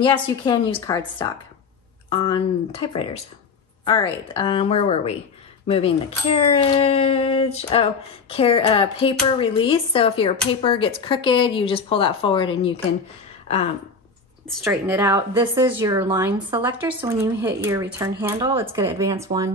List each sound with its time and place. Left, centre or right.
0.0 s speech: centre
14.5 s speech: centre